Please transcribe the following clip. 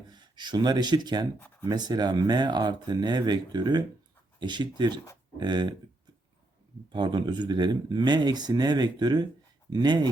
Şunlar eşitken mesela M artı N vektörü eşittir, pardon, özür dilerim. M eksi N vektörü N.